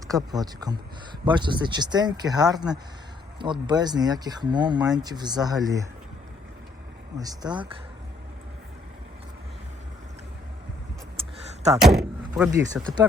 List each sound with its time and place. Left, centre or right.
0.1 s speech: centre
7.2 s speech: centre
11.2 s a sound: right
11.8 s speech: centre